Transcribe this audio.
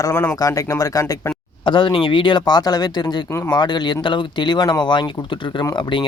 தாராளமாக நம்ம கான்டாக்ட் நம்பரை கான்டாக்ட் பண்ணி, அதாவது நீங்கள் வீடியோவில் பார்த்தாலவே தெரிஞ்சுக்குங்க மாடுகள் எந்த அளவுக்கு தெளிவாக நம்ம வாங்கி கொடுத்துட்ருக்குறோம் அப்படிங்கிற.